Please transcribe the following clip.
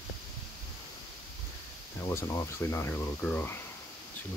That wasn't obviously not her little girl. She